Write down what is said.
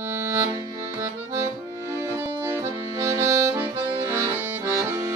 (no speech)